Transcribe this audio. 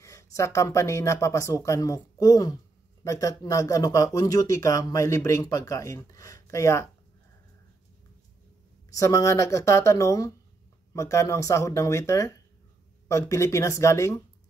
Sa company na papasukan mo kung nag ano ka, on duty ka, may libreng pagkain. Kaya sa mga nagtatanong magkano ang sahod ng waiter pag Pilipinas galing,